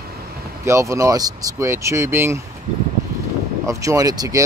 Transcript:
Galvanised square tubing. I've joined it together.